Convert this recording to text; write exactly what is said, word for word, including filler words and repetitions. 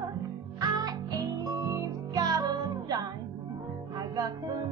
I ain't got a dime. I got the